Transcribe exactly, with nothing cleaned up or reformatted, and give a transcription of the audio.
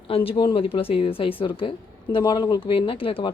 அஞ்சு பவுன் மதிப்புள்ள சை சைஸும் இருக்குது. இந்த மாடல் உங்களுக்கு வேணும்னா கீழே இருக்க.